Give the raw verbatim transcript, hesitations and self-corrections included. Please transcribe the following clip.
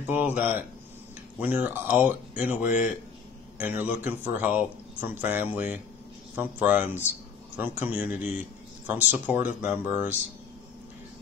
That when you're out and away and you're looking for help from family, from friends, from community, from supportive members.